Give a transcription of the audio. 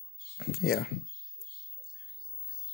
Yeah.